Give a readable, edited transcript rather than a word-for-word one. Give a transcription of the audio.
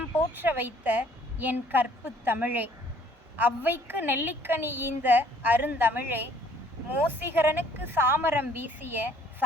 போற்ற வைத்த என் கற்புத் தமிழே! ஔவைக்கு நெல்லிக்கனி ஈந்த அருந்தமிழே! மோசிகீரனுக்குச் சாமரம் வீசிய.